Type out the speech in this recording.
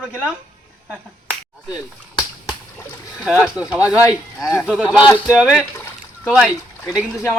খেলাম। হ্যাঁ, তো সবাই ভাই যুদ্ধ তো জয় করতে হবে। তো ভাই এটা কিন্তু সে আমার।